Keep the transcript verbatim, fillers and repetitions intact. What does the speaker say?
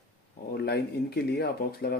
और line in के लिए आप ऑक्स लगा।